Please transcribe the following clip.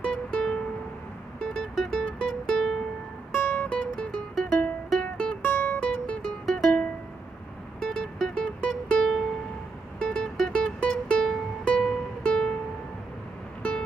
(no speech)